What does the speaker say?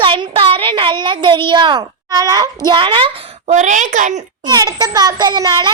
கண் பார்வை நல்லா தெரியும். யானை ஒரே கண் இடத்த பார்க்கறதுனால.